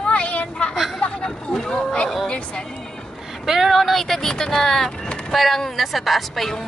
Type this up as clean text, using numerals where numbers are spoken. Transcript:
Nga, eh, ang laki ng puno. And they're selling it. Meron ako nakita dito na parang nasa taas pa yung